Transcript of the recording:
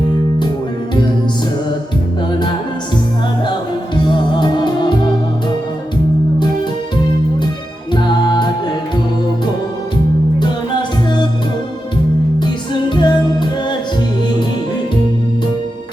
울면서 떠난 사람아, 나를 두고 떠났어도 이 순간까지.